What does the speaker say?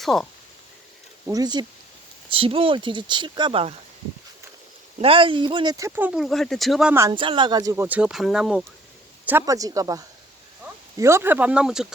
서 우리 집 지붕을 들이칠까봐. 나 이번에 태풍 불고 할 때 저 밤 안 잘라가지고 저 밤나무 자빠질까봐. 옆에 밤나무 저.